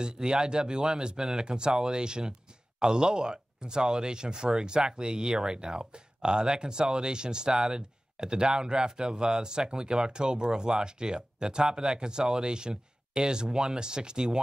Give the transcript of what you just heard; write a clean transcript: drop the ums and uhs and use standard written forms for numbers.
The IWM has been in a consolidation, a lower consolidation for exactly a year right now. That consolidation started at the downdraft of the second week of October of last year. The top of that consolidation is 161.